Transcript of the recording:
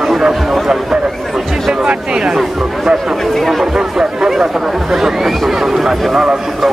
Și neutralizarea dispozitivelor improvizate, intervenția contrateroristă pe teritoriul național asupra.